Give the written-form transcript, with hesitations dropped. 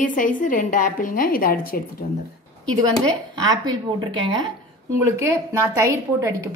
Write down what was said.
Size 2 ஆப்பிளுங்க. இதை அடித்து எடுத்துகிட்டு வந்துடுறேன். இது வந்து ஆப்பிள் போட்டிருக்கேங்க. உங்களுக்கு நான் தயிர் போட்டு அடிக்க.